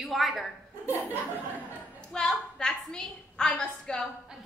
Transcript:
You either. Well, that's me. I must go.